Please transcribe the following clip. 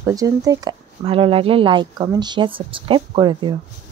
পর্যন্ত। ভালো লাগলে like, comment, share, subscribe করে দিও।